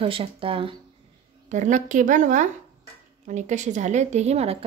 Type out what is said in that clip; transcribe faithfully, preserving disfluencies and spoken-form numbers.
खाऊ शकता. तर नक्की बनवा आणि कसे झाले तेही मला.